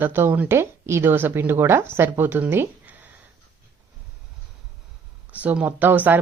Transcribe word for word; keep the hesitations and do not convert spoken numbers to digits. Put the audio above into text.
ఉంటే ఈ దోశ పిండి కూడా సరిపోతుంది. సో మొత్తం ఒకసారి.